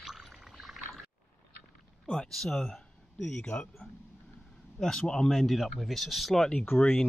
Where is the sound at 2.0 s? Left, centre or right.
Centre.